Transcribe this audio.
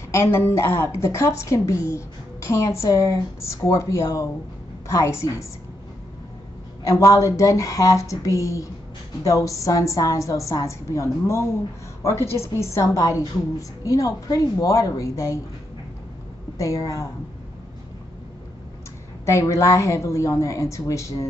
And then the cups can be Cancer, Scorpio, Pisces. And while it doesn't have to be those sun signs, those signs could be on the moon, or it could just be somebody who's, you know, pretty watery. They rely heavily on their intuition.